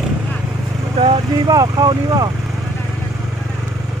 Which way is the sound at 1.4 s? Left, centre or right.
Right.